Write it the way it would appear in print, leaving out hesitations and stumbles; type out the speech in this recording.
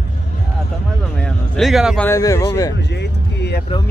Ah, tá mais ou menos. Liga lá pra nós ver, vamos ver. De um jeito que é pra eu me